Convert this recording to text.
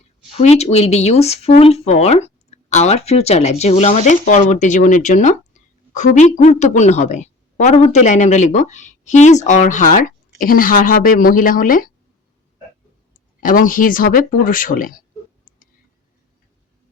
Which will be useful for our future life, যেগুলো আমাদের পরবর্তী জীবনের জন্য খুবই গুরুত্বপূর্ণ হবে। পরবর্তী লাইনে আমরা লিখব his or her. এখানে হার হবে মহিলা হলে এবং হিজ হবে পুরুষ হলে।